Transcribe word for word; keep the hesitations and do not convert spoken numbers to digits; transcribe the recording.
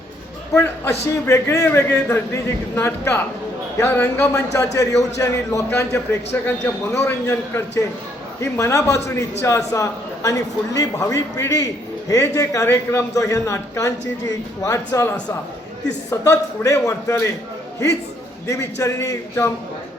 पण अशी वेगळे वेगळे धर्तीची नाटकां ह्या रंगमंचाचेर येवची आनी लोकांचे, प्रेक्षकांचें मनोरंजन करचें ही मना पासून इच्छा आसा. आनी फुडली भावी पिढी हे जे कार्यक्रम जो ह्या नाटकांची जी वाटचाल आसा ती सतत फुडें व्हरतले हीच देवी चरणीच्या.